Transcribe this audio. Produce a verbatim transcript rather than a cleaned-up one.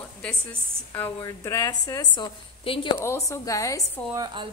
This is our dresses. So thank you also, guys, for.